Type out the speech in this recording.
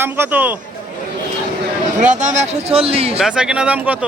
দাম কত? জোড়া দাম 140। বেচা কিনা দাম কত?